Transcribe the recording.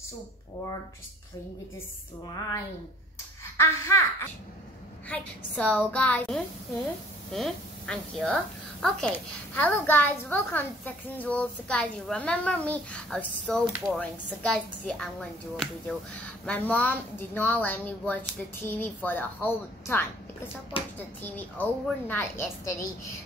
So bored just playing with this slime. Aha! Hi, so guys, I'm here. Okay, hello guys, welcome to Saxon's World. So guys, you remember me? I was so boring. So guys, today I'm going to do a video. My mom did not let me watch the TV for the whole time because I watched the TV overnight yesterday.